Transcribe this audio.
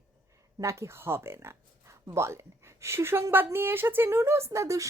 নাকি হবে না? বলেন, সুসংবাদ নিয়ে এসেছে নুনুস না?